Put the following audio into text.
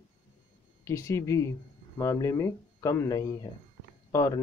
किसी भी मामले में कम नहीं है। और।